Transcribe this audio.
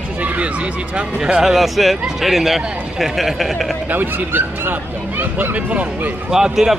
He could be a ZZ Top. Yeah, that's it. Get in there. Now we just need to get the top done. Now maybe put on a wig. Well, I did have